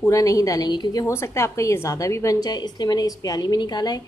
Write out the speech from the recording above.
पूरा नहीं डालेंगे क्योंकि हो सकता है आपका ये ज़्यादा भी बन जाए, इसलिए मैंने इस प्याली में निकाला है।